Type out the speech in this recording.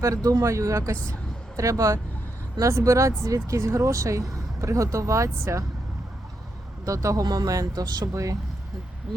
Тепер думаю, якось треба назбирати звідкись грошей, приготуватися до того моменту, щоб.